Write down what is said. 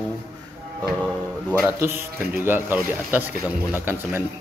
200, dan juga kalau di atas kita menggunakan semen.